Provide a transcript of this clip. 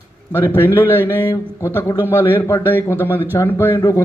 మరి పెళ్లిళ్ళు అయినాయి, కొత్త కుటుంబాలు ఏర్పడ్డాయి, కొంతమంది చనిపోయినరు.